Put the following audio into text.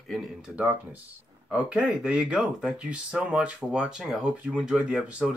In Into Darkness. Okay, there you go. Thank you so much for watching. I hope you enjoyed the episode.